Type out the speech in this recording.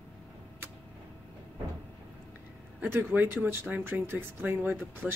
I took way too much time trying to explain why the plush.